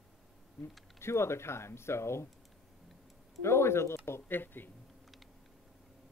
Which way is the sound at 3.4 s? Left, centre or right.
Left.